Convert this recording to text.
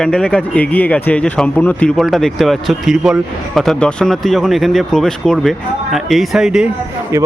প্যান্ডেলের কাজ এগিয়ে গেছে। এই যে সম্পূর্ণ তিরপলটা দেখতে পাচ্ছ, তিরপল অর্থাৎ দর্শনার্থী যখন এখান দিয়ে প্রবেশ করবে এই সাইডে এবং।